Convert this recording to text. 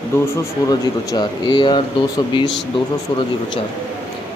216 04 AR 220 216 04।